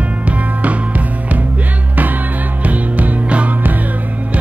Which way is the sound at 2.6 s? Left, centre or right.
Right.